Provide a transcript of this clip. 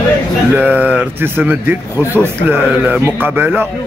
الارتسامات ديالك بخصوص المقابلة.